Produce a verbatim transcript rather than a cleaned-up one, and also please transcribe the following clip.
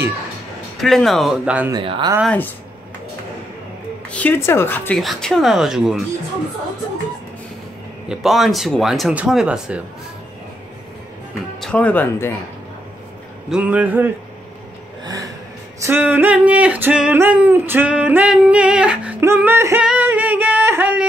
플랫 나, 나왔네. 아, 히읗자가 갑자기 확 튀어나와가지고. 예, 뻥 안 치고 완창 처음 해봤어요. 음, 처음 해봤는데 눈물 흘 주는 이 주는 주는 이 눈물 흘리게.